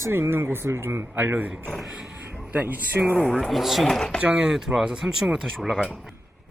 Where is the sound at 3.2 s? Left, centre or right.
Centre.